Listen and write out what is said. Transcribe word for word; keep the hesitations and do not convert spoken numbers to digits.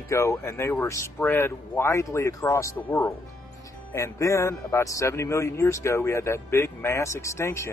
And they were spread widely across the world. And then about seventy million years ago, we had that big mass extinction.